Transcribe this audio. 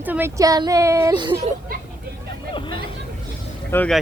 To my channel. So guys.